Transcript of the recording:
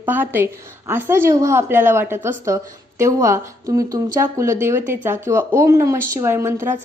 पाहतंय असं जेव्हा आपल्याला वाटत असतं, तेव्हा तुम्ही तुमच्या कुलदेवतेचा किंवा ओम नमः शिवाय मंत्राचा.